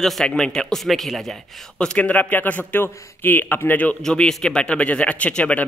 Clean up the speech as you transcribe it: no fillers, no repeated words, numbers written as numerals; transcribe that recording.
जो सेगमेंट है उसमें खेला जाए। उसके अंदर आप क्या कर सकते हो कि अपने जो भी इसके बैटल बेजेस हैं, अच्छे अच्छे बैटल।